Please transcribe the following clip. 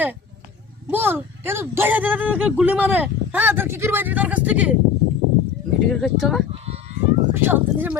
বল, কেন ধরে ধরে গুলি মারে? হ্যাঁ, তোর কি করে বাঁচবি তার কাছ থেকে? মেডিকেল করতে হবে। সব জিনিসে।